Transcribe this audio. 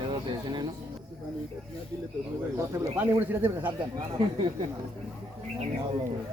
পানি মনে ছিটা দেবে না, সাবধান।